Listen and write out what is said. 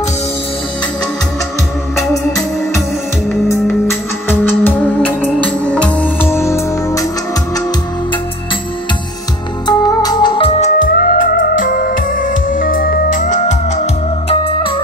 (no speech)